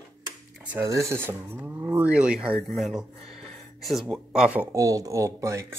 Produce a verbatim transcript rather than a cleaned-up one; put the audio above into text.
So this is some really hard metal. This is off of old, old bikes.